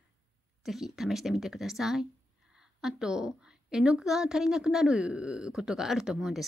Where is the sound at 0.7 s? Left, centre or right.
Centre.